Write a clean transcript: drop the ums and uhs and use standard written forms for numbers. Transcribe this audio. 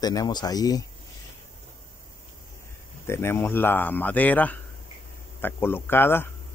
Tenemos ahí, tenemos la madera, está colocada.